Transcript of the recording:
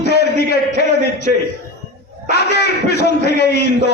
দিকে ঠেলে দিচ্ছে, তাদের পিছন থেকে।